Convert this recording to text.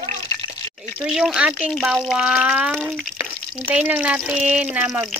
Ito yung ating bawang. Hintayin lang natin na mag